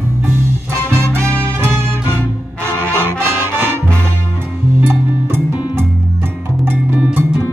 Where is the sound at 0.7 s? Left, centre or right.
Right.